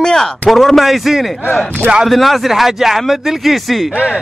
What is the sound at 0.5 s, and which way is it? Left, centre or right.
A man's voice, centre.